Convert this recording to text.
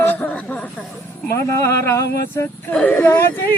మన రామ చక్కని రాజయ్య.